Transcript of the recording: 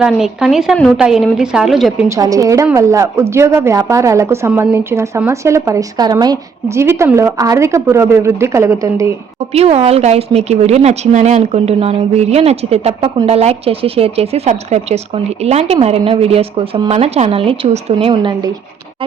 కనీసం 108 సార్లు జపించాలి. చేయడం వల్ల ఉద్యోగ వ్యాపారాలకు సంబంధించిన సమస్యలు పరిష్కారమై జీవితంలో ఆర్థిక పురోభివృద్ధి కలుగుతుంది. Hope you all guys, మీకు ఈ వీడియో నచ్చిందని అనుకుంటున్నాను. వీడియో నచ్చితే తప్పకుండా లైక్ చేసి, షేర్ చేసి, సబ్స్క్రైబ్ చేసుకోండి. ఇలాంటి మరెన్నో వీడియోస్ కోసం మన ఛానల్ని చూస్తూనే ఉండండి.